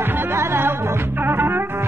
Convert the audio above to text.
ንበለው።